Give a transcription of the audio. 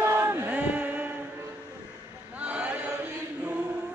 Jamais.